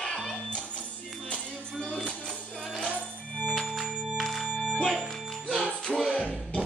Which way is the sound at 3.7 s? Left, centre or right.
Centre.